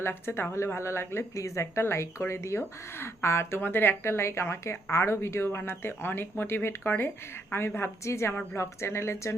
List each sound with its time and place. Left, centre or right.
0.0 s speech: left